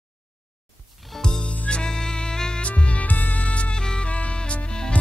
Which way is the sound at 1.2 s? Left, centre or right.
Centre.